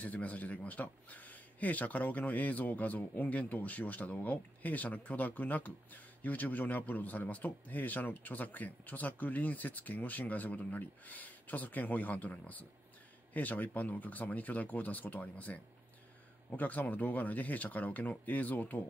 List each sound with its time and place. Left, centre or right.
0.0 s a man's voice: left